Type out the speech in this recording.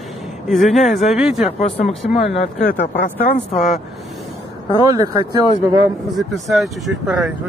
Извиняюсь за ветер, просто максимально открытое пространство. Ролик хотелось бы вам записать чуть-чуть пораньше.